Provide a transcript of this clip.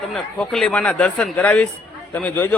તમને ખોખલી માના દર્શન કરાવીશ, તમે જોઈજો.